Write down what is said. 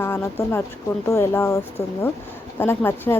నాన్నతో నడుచుకుంటూ ఎలా వస్తుందో. తనకు నచ్చిన.